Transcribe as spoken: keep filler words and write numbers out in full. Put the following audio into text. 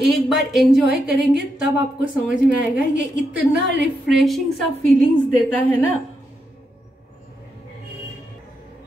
एक बार एंजॉय करेंगे तब आपको समझ में आएगा, ये इतना रिफ्रेशिंग सा फीलिंग्स देता है ना।